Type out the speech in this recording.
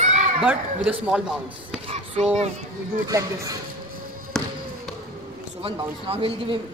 but with a small bounce. So you do it like this. So one bounce. Now he'll give him.